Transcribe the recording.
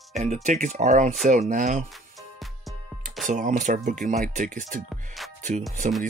And the tickets are on sale now. So I'm gonna start booking my tickets to some of these.